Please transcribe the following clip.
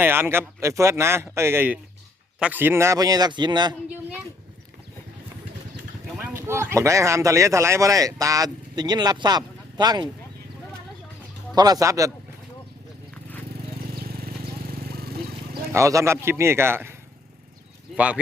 ไอ้อันกับไอ้เฟิร์สนะไอ้ทักษิณนะพ่อใหญ่ทักษิณนะ ยืมเนี่ย บักได้หามทะเลทลายบ่ได้ ตาติยินรับทราบทั้ง โทรศัพท์จะ เอาสำหรับคลิปนี้ก็ ฝาก